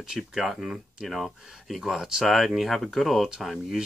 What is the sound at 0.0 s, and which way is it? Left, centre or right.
Speech, centre.